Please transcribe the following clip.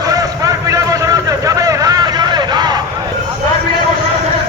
Smart meter বসানো যাবে না, যাবে না। স্মার্ট মিটার বসানো।